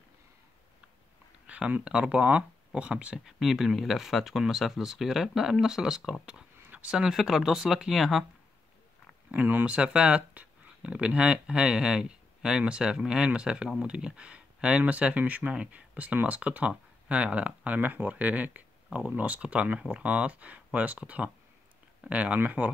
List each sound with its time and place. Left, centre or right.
1.5 s speech: right
3.3 s speech: centre
9.3 s speech: right
9.7 s speech: right
22.4 s speech: right